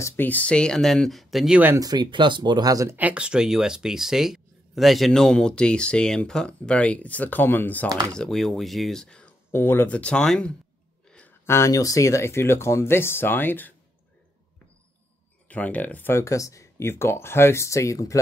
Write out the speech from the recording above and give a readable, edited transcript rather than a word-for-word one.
USB-C, and then the new M3 Plus model has an extra USB-C. There's your normal DC input. It's the common size that we always use all of the time. And you'll see that if you look on this side, try and get it to focus, you've got host, so you can plug